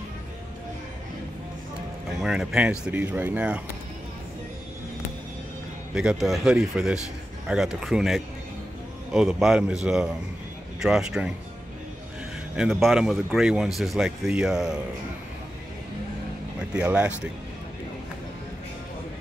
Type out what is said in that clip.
I'm wearing the pants to these right now. They got the hoodie for this. I got the crew neck. Oh, the bottom is drawstring. And the bottom of the gray ones is like the elastic.